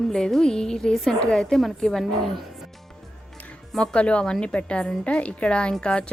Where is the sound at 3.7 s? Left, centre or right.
Left.